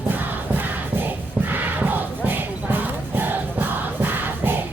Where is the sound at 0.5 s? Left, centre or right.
Right.